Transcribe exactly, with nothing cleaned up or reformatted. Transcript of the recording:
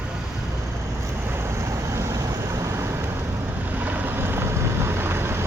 (no speech)